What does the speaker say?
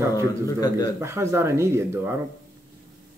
How cute this dog is. Look at that. But how's that an idiot though? I don't.